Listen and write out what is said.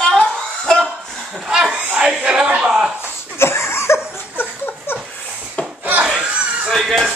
Ay, caramba! Okay, so you guys.